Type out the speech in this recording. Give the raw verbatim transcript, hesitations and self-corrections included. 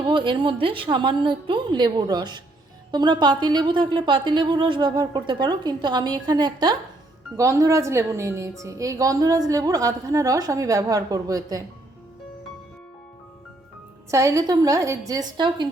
এর মধ্যে সামান্য একটু লেবুর রস। তোমরা পাতি লেবু থাকলে পাতি লেবুর রস ব্যবহার করতে পারো, কিন্তু আমি এখানে একটা গন্ধরাজ লেবু নিয়ে নিয়েছি। এই গন্ধরাজ লেবুর আধখানা রস আমি ব্যবহার করব এতে। চাইলে তোমরা এর জেসটাও কিন্তু।